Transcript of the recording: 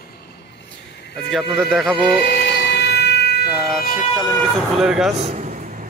আজকে আপনাদের দেখাবো শীতকালীন কিছু ফুলের গাছ।